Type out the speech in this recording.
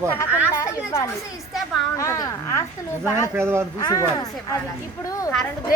కాకుండా ఇవ్వాలి. ఇస్తే బాగుంటది. ఆస్తులు నిజమైన పేదవారిని చూసి ఇవ్వాలి. అది ఇప్పుడు. కరెంటు.